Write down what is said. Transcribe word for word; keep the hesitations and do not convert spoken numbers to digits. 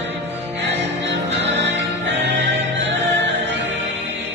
And a fine family.